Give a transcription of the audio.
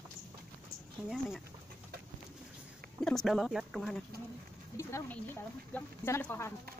Nanya, nanya. Ini termasuk dalam banget ya rumahannya. Jadi sebenarnya rumahnya ini dalam yang di sana ada sekolahan.